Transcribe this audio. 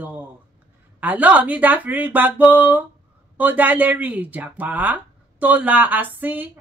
Àlọ́ mi dáfirí gbagbó, ó dá lérí ìjàpá tó la asín.